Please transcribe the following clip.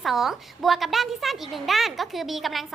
2 บวกกับด้านที่สั้นอีก 1 ด้านก็คือ b กำลัง